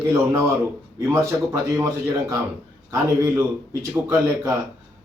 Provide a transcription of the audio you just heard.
ఉన్నవారు విమర్శకు ప్రతి విమర్శ చేయడం కామన్. కానీ వీళ్ళు పిచ్చి కుక్కలు లెక్క.